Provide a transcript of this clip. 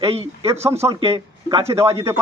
এই এপসম সল্টকে গাছে দেওয়া যেতে পারে।